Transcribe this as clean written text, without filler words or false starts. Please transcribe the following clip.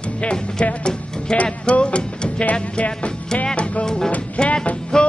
Cat, cat, cat, co, cat, cat, cat, co, cat, co.